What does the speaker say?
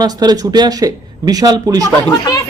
ঘটনাস্থলে ছুটে আসে বিশাল পুলিশ বাহিনী।